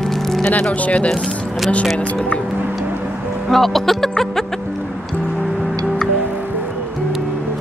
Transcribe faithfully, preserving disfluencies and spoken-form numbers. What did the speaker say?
And I don't share this. I'm not sharing this with you. Oh.